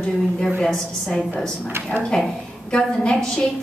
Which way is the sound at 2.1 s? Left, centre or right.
Centre.